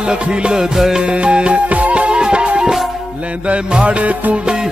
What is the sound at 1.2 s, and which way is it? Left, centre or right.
Music, right.